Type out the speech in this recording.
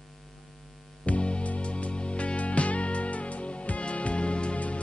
(no speech)